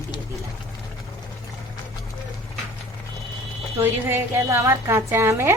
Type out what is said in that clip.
দিয়ে দিলাম। তৈরি হয়ে গেল আমার কাঁচা আমের।